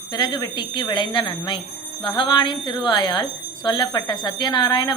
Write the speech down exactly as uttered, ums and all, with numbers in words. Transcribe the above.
விறகு வெட்டிக்கு விளைந்த நன்மை. பகவானின் திருவாயால் சொல்லப்பட்ட சத்யநாராயண.